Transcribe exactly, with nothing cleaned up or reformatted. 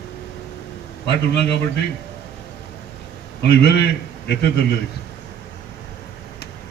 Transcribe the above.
Party ఉన్నాం కాబట్టి మనకి వేరే గత్యంతరం లేదు.